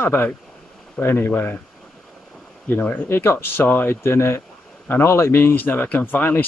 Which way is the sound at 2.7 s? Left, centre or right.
Left.